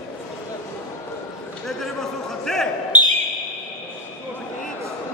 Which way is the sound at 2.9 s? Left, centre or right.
Right.